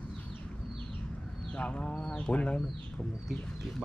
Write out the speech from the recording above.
ដល់ហើយ ពុនឡើងកុំគៀកគៀក។